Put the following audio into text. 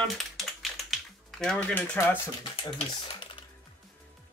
Now we're going to try some of this.